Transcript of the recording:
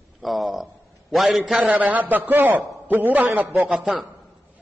Waa idinka reebay hadda ka hor qubuuraha inaad booqataan.